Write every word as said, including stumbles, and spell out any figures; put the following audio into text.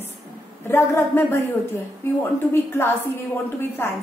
रग रग में भरी होती है। We want to be classy, we want to be fancy.